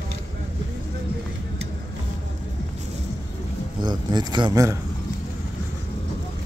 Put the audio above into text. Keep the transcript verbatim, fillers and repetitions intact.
Задний камера.